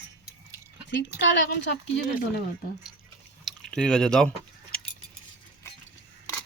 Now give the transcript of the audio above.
শীতকাল এখন সব কিছুতে ধনে পাতা। ঠিক আছে, দাও।